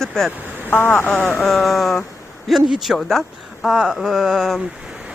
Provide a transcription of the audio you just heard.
Велосипед, а Йонгічо, да? А.